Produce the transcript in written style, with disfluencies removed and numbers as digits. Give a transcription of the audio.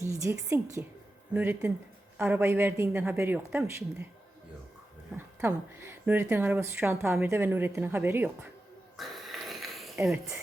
Diyeceksin ki Nurettin arabayı verdiğinden haberi yok değil mi şimdi? Yok. Ha, tamam. Nurettin'in arabası şu an tamirde ve Nurettin'in haberi yok. Evet.